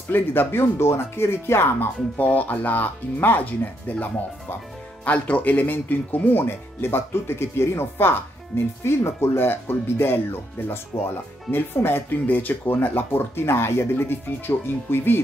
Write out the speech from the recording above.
Splendida biondona che richiama un po' alla immagine della Moffa. Altro elemento in comune, le battute che Pierino fa nel film col bidello della scuola, nel fumetto invece con la portinaia dell'edificio in cui vive.